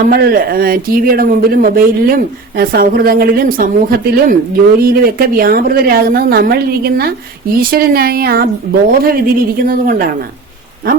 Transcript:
നമ്മൾ ടിവിയുടെ മുമ്പിലും മൊബൈലിലും സൗഹൃദങ്ങളിലും സമൂഹത്തിലും ജോലിയിലുമൊക്കെ വ്യാപൃതരാകുന്നത് നമ്മളിലിരിക്കുന്ന ഈശ്വരനായ ആ ബോധം ഇതിലിരിക്കുന്നത് കൊണ്ടാണ്. ആ